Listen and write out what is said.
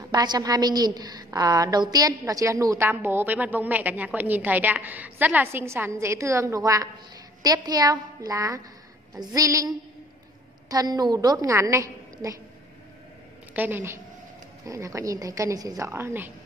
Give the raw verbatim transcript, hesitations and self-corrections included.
ba trăm hai mươi nghìn. À, đầu tiên đó chính là nù tam bố với mặt bông mẹ, cả nhà các bạn nhìn thấy đã, rất là xinh xắn dễ thương đúng không ạ? Tiếp theo là di linh thân nù đốt ngắn này, đây cây này này, đây là các bạn nhìn thấy cây này sẽ rõ này.